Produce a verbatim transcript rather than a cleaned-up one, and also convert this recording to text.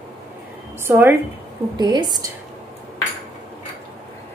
Salt to taste.